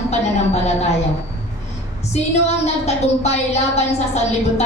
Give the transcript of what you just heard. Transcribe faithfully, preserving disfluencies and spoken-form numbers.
Pananampalataya. Sino ang nagtagumpay laban sa sanlibutan?